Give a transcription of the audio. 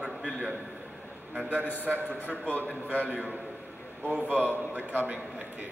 Billion, and that is set to triple in value over the coming decade.